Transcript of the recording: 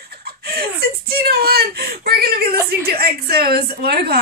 Since Tina won, we're going to be listening to EXO's Work.